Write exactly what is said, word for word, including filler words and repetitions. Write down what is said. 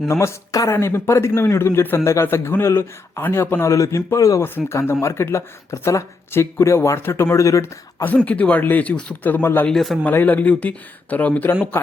नमस्कार आणि मी परत एक नवीन व्हिडिओ तुमच्या संध्याकाळचा घेऊन आलो आणि आपण आलेलो पिंपळगाव कांदा मार्केटला. तर चला, चेक करूया वाढतं टोमॅटोचे रेट अजून किती वाढले याची उत्सुकता तुम्हाला लागली असेल, मलाही लागली होती. तर मित्रांनो, काय.